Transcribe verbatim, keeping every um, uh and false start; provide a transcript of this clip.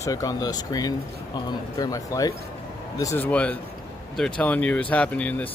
Took on the screen um, during my flight. This is what they're telling you is happening. This.